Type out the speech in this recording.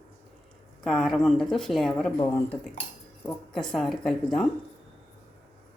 కారం ఉండదు, ఫ్లేవర్ బాగుంటుంది. ఒక్కసారి కలుపుదాం.